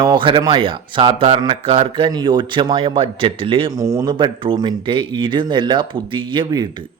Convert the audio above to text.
മനോഹരമായ സാധാരണക്കാർക്ക് അനുയോജ്യമായ ബഡ്ജറ്റിൽ 3 ബെഡ്റൂമിന്റെ ഇരുനില പുതിയ വീട്.